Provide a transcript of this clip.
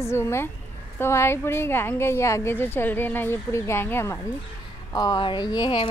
Zoo में। तो हमारी पूरी गैंग है, ये आगे जो चल रही है ना ये पूरी गैंग है हमारी। और ये है।